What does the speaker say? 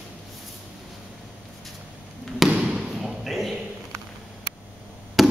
Como D.